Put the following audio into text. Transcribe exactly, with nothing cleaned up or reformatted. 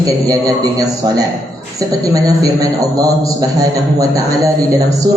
Ianya dengan solat. Seperti mana firman Allah Subhanahu wa taala di dalam surah.